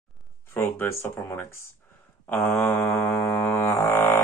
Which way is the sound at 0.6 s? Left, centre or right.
Left.